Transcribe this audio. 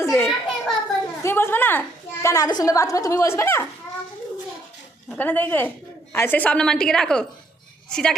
বসবে। তুমি বসবে না কেন? এত সুন্দর বাথরুমে তুমি বসবে না? ওখানে দেখবে। আর সেই স্বপ্ন মানটিকে রাখো। সিজাকে।